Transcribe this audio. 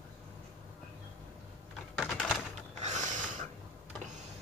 (no speech)